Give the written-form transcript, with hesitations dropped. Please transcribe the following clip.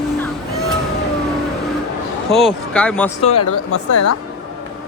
हो, काय मस्त मस्त आहे ना.